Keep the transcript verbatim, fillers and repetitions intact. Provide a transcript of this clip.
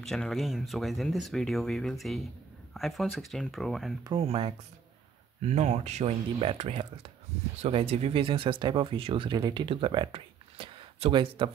Channel again. So guys, in this video we will see iPhone sixteen Pro and Pro Max not showing the battery health. So guys, if you're facing such type of issues related to the battery, so guys, the